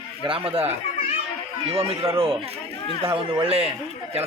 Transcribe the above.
ಗ್ರಾಮದ ಯುವ ಮಿತ್ರರು ಇಂತಹ ಒಂದು ಒಳ್ಳೆಯ ಕೆಲಸ.